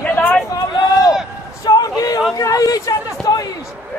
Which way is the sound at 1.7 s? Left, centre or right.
Left.